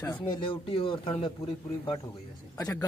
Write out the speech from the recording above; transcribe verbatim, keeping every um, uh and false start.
इसमें लेवटी और थन में पूरी पूरी गांठ हो गई ऐसे। अच्छा।